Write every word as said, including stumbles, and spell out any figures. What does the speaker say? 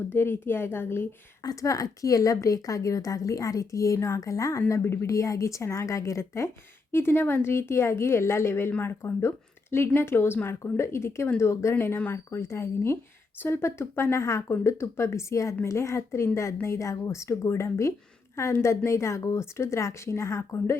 ಮುದ್ದೆ ರೀತಿಯಾಗಲಿ ಅಥವಾ ಅಕ್ಕಿ ಎಲ್ಲ ಬ್ರೇಕ್ ಆಗಿರೋದಾಗಲಿ ಆ ರೀತಿ ಏನೂ ಆಗಲ್ಲ. ಅನ್ನ ಬಿಡಿ ಬಿಡಿಯಾಗಿ ಚೆನ್ನಾಗಾಗಿರುತ್ತೆ. ಇದನ್ನು ಒಂದು ರೀತಿಯಾಗಿ ಎಲ್ಲ ಲೆವೆಲ್ ಮಾಡಿಕೊಂಡು ಲಿಡ್ನ ಕ್ಲೋಸ್ ಮಾಡಿಕೊಂಡು ಇದಕ್ಕೆ ಒಂದು ಒಗ್ಗರಣೆನ ಮಾಡ್ಕೊಳ್ತಾ ಇದ್ದೀನಿ. ಸ್ವಲ್ಪ ತುಪ್ಪನ ಹಾಕ್ಕೊಂಡು ತುಪ್ಪ ಬಿಸಿ ಆದಮೇಲೆ ಹತ್ತರಿಂದ ಹದಿನೈದು ಆಗುವಷ್ಟು ಗೋಡಂಬಿ, ಒಂದು ಹದಿನೈದು ಆಗುವಷ್ಟು ದ್ರಾಕ್ಷಿನ ಹಾಕ್ಕೊಂಡು.